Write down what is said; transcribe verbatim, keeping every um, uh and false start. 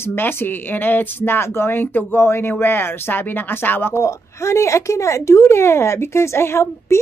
Messy and it's not going to go anywhere. Sabi ng asawa ko, "Honey, I cannot do that because I have